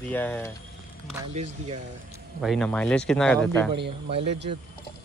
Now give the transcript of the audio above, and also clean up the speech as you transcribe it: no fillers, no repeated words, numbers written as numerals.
दिया है, माइलेज दिया है। वही ना, माइलेज कितना का देता है? बढ़िया माइलेज।